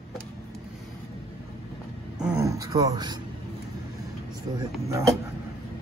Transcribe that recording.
It's close. Still hitting though.